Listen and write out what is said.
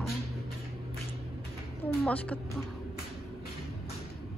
너무 맛있겠다.